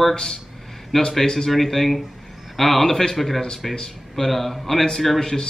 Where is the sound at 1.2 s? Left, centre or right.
Left.